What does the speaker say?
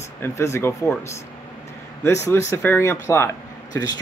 and physical force. This Luciferian plot to destroy